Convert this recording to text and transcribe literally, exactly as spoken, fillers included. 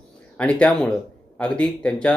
आणि त्यामुळं अगदी त्यांच्या.